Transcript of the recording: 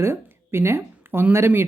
പിന്നെ 1.5 മീറ്റർ.